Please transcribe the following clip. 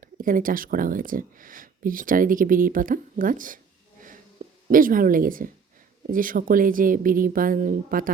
এখানে চাষ করা হয়েছে। চারিদিকে বিড়ির পাতা গাছ, বেশ ভালো লেগেছে যে সকলে যে বিড়ি পাতা।